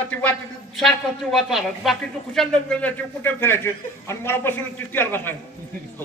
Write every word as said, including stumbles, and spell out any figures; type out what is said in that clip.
ते वाती सारखं ते वाच आला, बाकीचं कुशाल जायचे, कुठे फिरायचे, आणि मला बसून ते तेल घासायचं.